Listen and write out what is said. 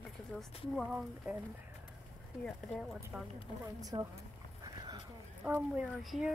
Because it was too long and yeah, I didn't want y'all to get bored. So we are here.